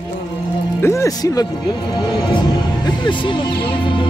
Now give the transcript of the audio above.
Doesn't this scene look really familiar? Doesn't this scene look really familiar?